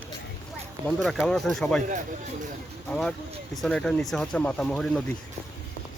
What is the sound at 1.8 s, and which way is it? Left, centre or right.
Speech, right.